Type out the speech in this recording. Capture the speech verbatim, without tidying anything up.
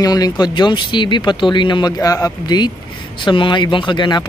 Yung lingkod Joms T V patuloy na mag-a-update sa mga ibang kaganapan.